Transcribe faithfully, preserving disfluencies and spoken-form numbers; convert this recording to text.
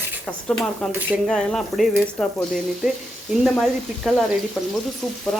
கஷ்டமாக இருக்கும். அந்த செங்காயெல்லாம் அப்படியே வேஸ்ட்டாக போகுதேன்னுட்டு இந்த மாதிரி பிக்கலாக ரெடி பண்ணும்போது சூப்பராக.